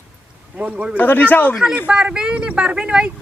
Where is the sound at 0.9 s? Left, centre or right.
Left.